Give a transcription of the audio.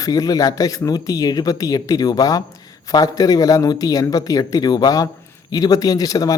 Field latex 178 രൂപ, factory വില 188 രൂപ. 25%